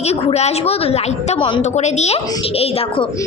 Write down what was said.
ঘুরে আসবো লাইটটা বন্ধ করে দিয়ে। এই দেখো।